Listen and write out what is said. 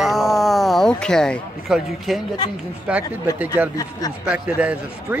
Ah, okay. Because you can get these inspected, but they got to be inspected as a street.